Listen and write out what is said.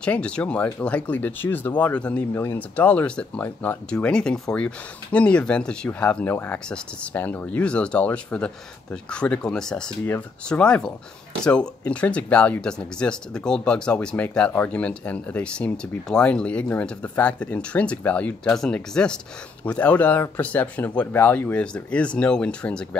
Changes, you're more likely to choose the water than the millions of dollars that might not do anything for you in the event that you have no access to spend or use those dollars for the critical necessity of survival. So intrinsic value doesn't exist. The goldbugs always make that argument, and they seem to be blindly ignorant of the fact that intrinsic value doesn't exist. Without our perception of what value is, there is no intrinsic value.